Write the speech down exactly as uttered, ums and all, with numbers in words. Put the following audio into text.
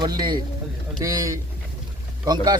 વલ્લી તે કંકા.